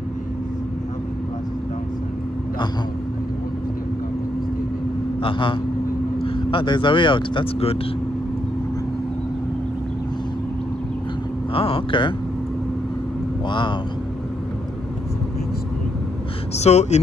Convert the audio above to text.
They have the classes downside. Uh-huh. Down, and the water step come and stay there. Uh-huh. Ah, there's a way out. That's good. Oh, okay. Wow. It's a big school. So in